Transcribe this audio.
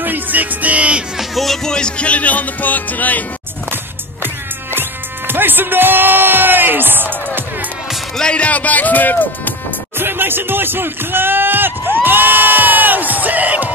360! All the boys killing it on the park today. Make some noise! Laid out backflip. Make some noise for a clap! Oh, sick!